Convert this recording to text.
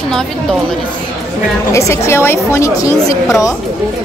Dólares. Esse aqui é o iPhone 15 Pro.